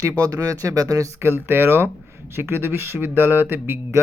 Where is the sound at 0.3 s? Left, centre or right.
Right.